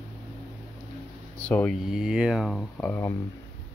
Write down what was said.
So yeah.